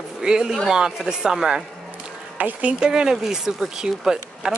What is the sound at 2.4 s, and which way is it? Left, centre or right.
Speech, right.